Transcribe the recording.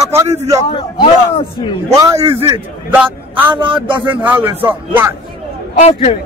According to your I ask you, why is it that Allah doesn't have a son? Why? Okay.